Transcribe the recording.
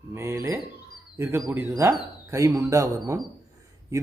மேலே இருக்கக்கூடியது தான் கைமுண்டா வர்மம்.